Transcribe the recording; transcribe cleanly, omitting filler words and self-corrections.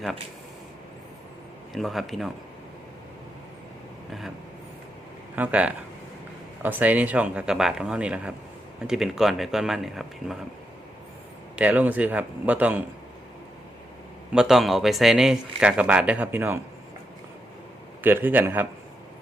ครับ เห็นบ่ครับพี่น้อง นะครับ เฮากะ เอาใส่ในช่องกากบาทของเฮานี่แหละครับ มันจะเป็นก้อนไปก้อนมันเนี่ยครับ เห็นบ่ครับ แต่ลงซื้อครับบ่ต้อง เอาไปใส่ในกากบาทได้ครับ พี่น้อง เกิดขึ้นกันครับ